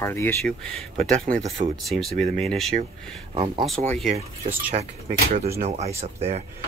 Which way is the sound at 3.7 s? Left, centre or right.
Centre.